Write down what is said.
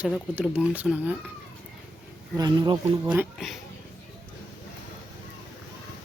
தான் கொடுத்துட்டு போங்கன்னு சொன்னாங்க. ஒரு 500 ரூவா கொண்டு போகிறேன்.